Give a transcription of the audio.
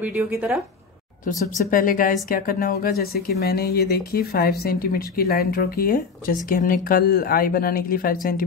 Video की तरफ। तो सबसे पहले गाइस क्या करना होगा, जैसे कि मैंने ये देखिए 5 सेंटीमीटर की लाइन ड्रॉ की है। जैसे कि हमने कल आई बनाने के लिए 5 सेंटीमीटर।